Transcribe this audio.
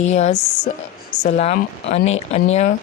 સલામ અને અન્ય.